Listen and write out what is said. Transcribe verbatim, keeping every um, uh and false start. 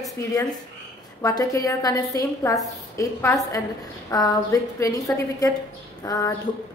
Experience. Water carrier কাৰণে same class eight pass and with training certificate.